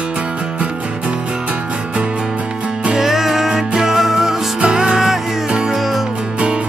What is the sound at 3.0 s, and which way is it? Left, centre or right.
Music, centre.